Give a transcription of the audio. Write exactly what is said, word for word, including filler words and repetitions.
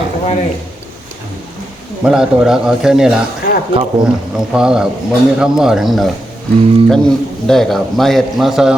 ก็ว่าได้ เมื่อลาตัวรักเอาแค่นี้ละ ครับผม หลวงพ่อก็บ่มีคำว่าถึงเนอะ อืม ฉันได้กับมาเฮ็ดมาซอย